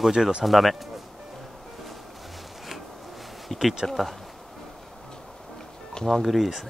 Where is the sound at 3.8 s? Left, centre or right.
Centre.